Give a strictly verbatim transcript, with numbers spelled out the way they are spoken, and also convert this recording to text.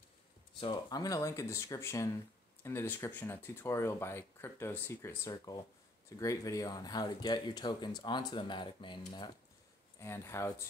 So I'm gonna link a description in the description, a tutorial by Crypto Secret Circle. It's a great video on how to get your tokens onto the Matic mainnet and how to.